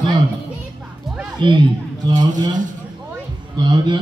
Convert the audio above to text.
Cláudia. Ei, Cláudia. Cláudia.